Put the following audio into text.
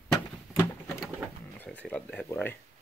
No sé si las dejé por ahí.